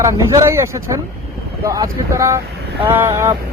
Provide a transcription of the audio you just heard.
তারা নিজেরাই এসেছেন। তো আজকে তারা